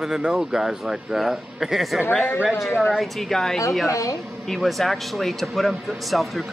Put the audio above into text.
To know guys like that. So Reggie, our IT guy, he was actually to put himself through.